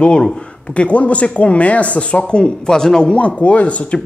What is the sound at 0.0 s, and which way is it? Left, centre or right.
Speech, left.